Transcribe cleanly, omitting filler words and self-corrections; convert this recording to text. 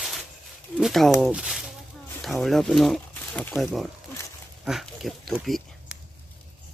มันเฒ่า เฒ่าแล้วพี่น้อง สาวก้อยบอก อ่ะ เก็บตัวพี่